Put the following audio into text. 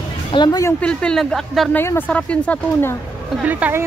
Alam mo, yung pilpil nag-akdar na yun, masarap yun sa tuna. Magbili tayo.